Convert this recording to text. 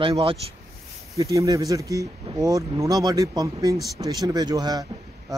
Crime watch की team ने visit की और नूना मंडी पंपिंग स्टेशन पे जो है।